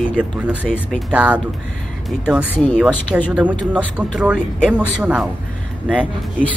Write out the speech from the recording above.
Por não ser respeitado. Então, assim, eu acho que ajuda muito no nosso controle emocional, né? Isso.